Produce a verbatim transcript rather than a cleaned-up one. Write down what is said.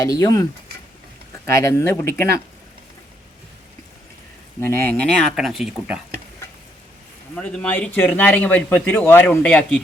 അലിയും കലന്ന് പിടിക്കണം. ഇങ്ങനെ എങ്ങനെ ആക്കണം സിജിക്കുട്ട. നമ്മളിതുമാതിരി ചെറുനാരങ്ങ വലിപ്പത്തിൽ ഓരോ ഉണ്ടയാക്കി.